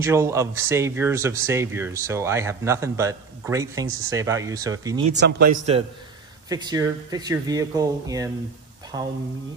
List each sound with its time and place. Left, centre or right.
0.0 s speech: centre
5.1 s speech: right